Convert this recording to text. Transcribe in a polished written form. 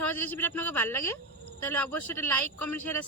সহজ রেসিপিটা আপনাকে ভালো লাগে তাহলে অবশ্যই এটা like, comment, share.